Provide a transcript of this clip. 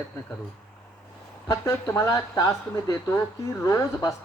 प्रयत्न करू. फक्त एक तुम्हाला टास्क मी देतो की रोज बस.